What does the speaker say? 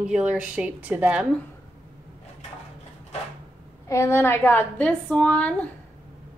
Angular shape to them. And then I got this one.